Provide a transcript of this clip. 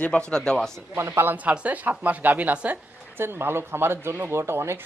যে বাছুরটা দেওয়া আছে মানে পালান ছাড়ছে, 7 মাস গাভিন আছে। ভালো খামারের জন্য গরুটা অনেক।